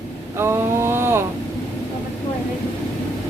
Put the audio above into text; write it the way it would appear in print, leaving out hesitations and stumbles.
อ๋อ ก็มาช่วยให้